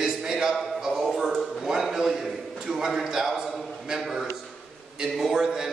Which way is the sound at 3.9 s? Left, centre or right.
Centre.